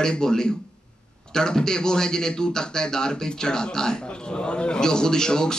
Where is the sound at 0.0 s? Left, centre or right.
Centre.